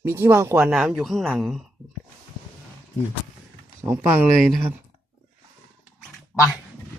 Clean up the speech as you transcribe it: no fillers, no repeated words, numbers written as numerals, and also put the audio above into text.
มีที่วางขวดน้ำอยู่ข้างหลัง นี่ สองฝั่งเลยนะครับ ไป